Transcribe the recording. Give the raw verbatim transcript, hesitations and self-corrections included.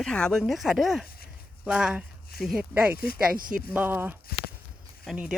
ถาเบิ่งเด้อค่ะเด้อ ว่าสิเฮ็ดได้คือใจคิดบ่ อันนี้เดี๋ยว